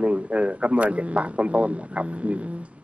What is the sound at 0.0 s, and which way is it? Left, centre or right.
A man's voice, right.